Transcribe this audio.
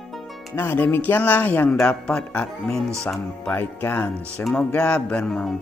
Nah, demikianlah yang dapat admin sampaikan. Semoga bermanfaat.